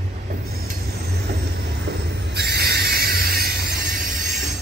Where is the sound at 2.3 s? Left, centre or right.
Right.